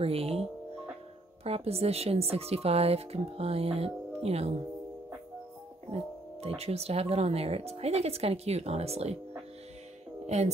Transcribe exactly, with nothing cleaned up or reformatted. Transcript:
Free. Proposition sixty-five compliant, you know, they choose to have that on there. It's, I think it's kind of cute, honestly. And